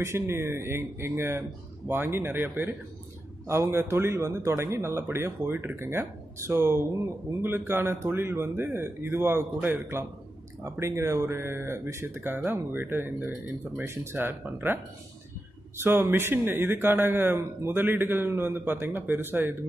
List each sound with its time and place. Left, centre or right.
0.0 s a man's voice: right
3.4 s a man's voice: right
10.6 s a man's voice: right
15.8 s a man's voice: right